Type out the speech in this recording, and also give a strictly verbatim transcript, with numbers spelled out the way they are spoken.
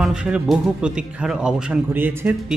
মানুষের বহু প্রতীক্ষার অবসান ঘটিয়েছে।